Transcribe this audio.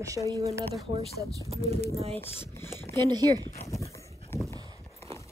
I'll show you another horse that's really nice. Panda, here.